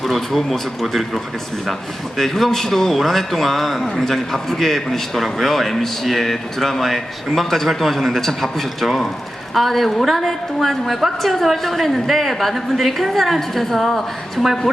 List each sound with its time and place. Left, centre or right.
0.0 s speech: centre